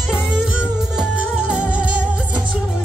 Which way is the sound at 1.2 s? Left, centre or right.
Right.